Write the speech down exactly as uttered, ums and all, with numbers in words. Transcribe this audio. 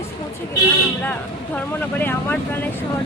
পৌঁছে গেলাম আমরা ধর্মনগরে, আমার প্রাণের শহর।